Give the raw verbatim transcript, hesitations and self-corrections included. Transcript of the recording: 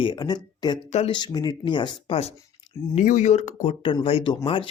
અને તેતાલીસ મિનિટની આસપાસ New York cotton વાયદો માર્ચ.